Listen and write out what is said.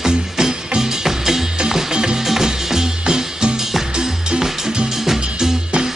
(no speech)